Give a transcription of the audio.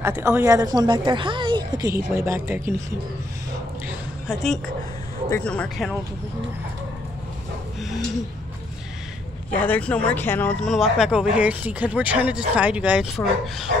I think, oh yeah, there's one back there. Hi. Look at, he's way back there. Can you see him? I think there's no more kennels over here. Yeah, there's no more kennels. I'm going to walk back over here, see, because we're trying to decide, you guys, for